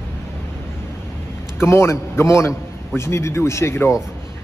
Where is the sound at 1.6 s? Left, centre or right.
Left.